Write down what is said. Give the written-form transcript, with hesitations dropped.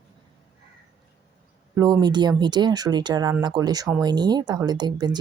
লো medium হিটে আসলে এটা রান্না করলে সময় নিয়ে, তাহলে দেখবেন যে।